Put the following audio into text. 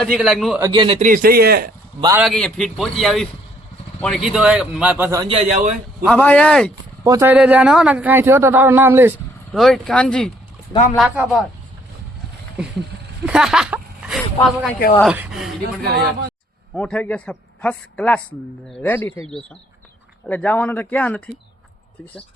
અડધી કલાકનું 11:30 થઈ છે. 12 વાગે અહીંયા ફીટ પહોંચી આવીશ. પણ કીધું હોય મારી પાસે અંજાર જાવ હોય. હા ભાઈ, એ પહોંચાઈ દેજે આને હો, ને કાંઈ થયો તો તારું નામ લઈશ. રોહિત કાનજી, ગામ લાખાબાદ. પાછો કાંઈ કહેવા આવે. ઈડી પણ કરે યાર. હું થઈ ગયો છે first class, ready થઈ ગયો છે, એટલે જવાનું તો ક્યાં નથી. ઠીક છે.